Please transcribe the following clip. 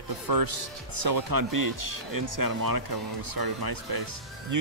The first Silicon Beach in Santa Monica when we started MySpace.